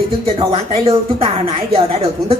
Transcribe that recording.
Chương trình Hồ Quảng Cải Lương chúng ta hồi nãy giờ đã được thưởng thức.